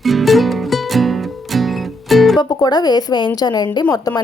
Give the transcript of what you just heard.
పప్పు కూడా వేసి వేయించానండి. మొత్తం.